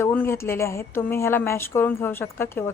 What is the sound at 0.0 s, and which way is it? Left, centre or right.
A woman's voice, centre.